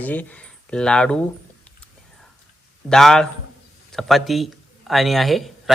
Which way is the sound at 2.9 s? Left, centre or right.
Centre.